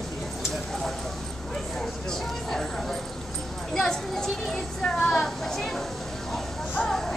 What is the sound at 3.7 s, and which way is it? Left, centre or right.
A child's voice, centre.